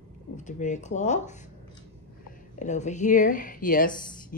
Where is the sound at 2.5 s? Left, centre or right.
Centre.